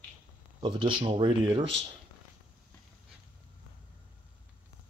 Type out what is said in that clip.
of additional radiators.